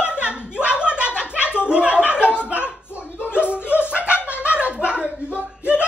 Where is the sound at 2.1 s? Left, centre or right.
Right.